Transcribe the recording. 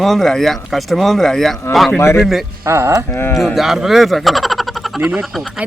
ఉంది అయ్యా, కష్టమా ఉంది అయ్యా. పిండి పిండి. జాగ్రత్తగా చక్కన. నీళ్ళు పెట్టుకో.